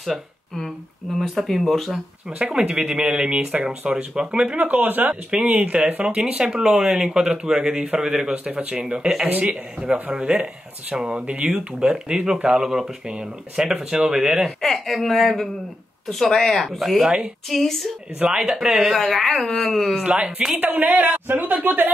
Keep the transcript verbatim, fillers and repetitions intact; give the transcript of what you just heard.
Mm, non mi sta più in borsa. Ma sai come ti vedi bene le mie Instagram stories qua? Come prima cosa, spegni il telefono, tieni sempre nell'inquadratura che devi far vedere cosa stai facendo. Eh, eh sì, eh, dobbiamo far vedere. Cazzo, siamo degli youtuber. Devi sbloccarlo però per spegnerlo. Sempre facendo vedere. Eh, eh, tua sorella. Così. Vai. Cheese. Slide. Slide. Finita un'era. Saluta il tuo telefono.